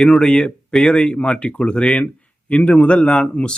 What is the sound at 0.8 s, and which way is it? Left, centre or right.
A man's voice, left.